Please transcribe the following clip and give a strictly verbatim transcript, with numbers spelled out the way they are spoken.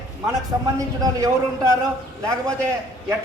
మనకు సంబంధించిన వాళ్ళు ఎవరు ఉంటారో లేకపోతే.